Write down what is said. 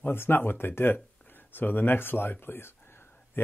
Well, it's not what they did. So the next slide, please. The